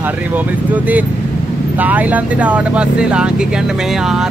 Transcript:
හරි, බොහොම ස්තුතියි. තායිලන්තයට ආවට පස්සේ ලාංකිකයන්ට මේ ආහාර.